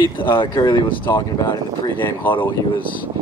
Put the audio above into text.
Kurleigh was talking about in the pregame huddle. He was